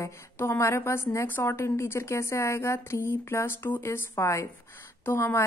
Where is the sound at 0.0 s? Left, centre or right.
Left.